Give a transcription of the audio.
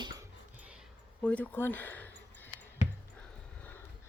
อุ้ยทุกคน